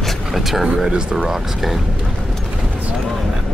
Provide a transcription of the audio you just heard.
I turned red as the rocks came.